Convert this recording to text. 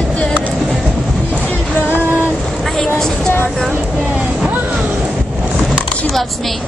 I hate Christine Tamarco. She loves me.